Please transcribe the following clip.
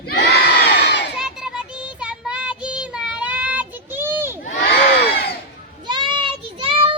Chhatrapati Sambhaji Maharaj की जय. जिजाऊ.